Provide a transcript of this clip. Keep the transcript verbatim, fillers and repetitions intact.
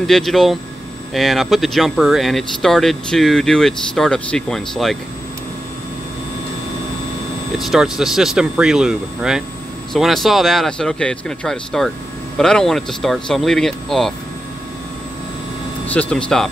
Digital, and I put the jumper, and it started to do its startup sequence. Like, it starts the system prelube, right? So when I saw that, I said, okay, it's gonna try to start, but I don't want it to start, so I'm leaving it off. System stop.